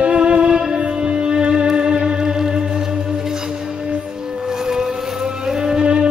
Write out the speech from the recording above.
(no speech)